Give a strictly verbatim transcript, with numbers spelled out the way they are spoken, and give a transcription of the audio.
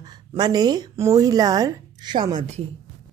মানে মহিলার সমাধি।